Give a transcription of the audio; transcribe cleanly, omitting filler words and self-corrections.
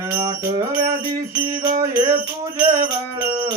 आठव्या दिवशी ग ये तुझे बाळ.